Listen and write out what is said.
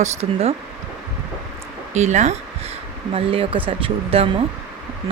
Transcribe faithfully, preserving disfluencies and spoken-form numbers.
వస్తుందో. ఇలా మళ్ళీ ఒకసారి చూద్దాము.